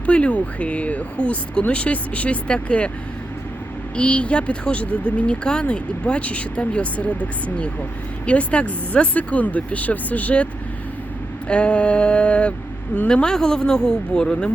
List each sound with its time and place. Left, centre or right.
0.0 s speech: left
3.9 s speech: left